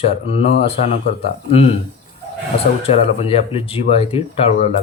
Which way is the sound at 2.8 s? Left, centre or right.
Left.